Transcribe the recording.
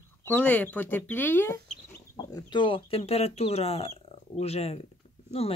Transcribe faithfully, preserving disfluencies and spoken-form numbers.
Коли потепліє, то температура вже, ну, ми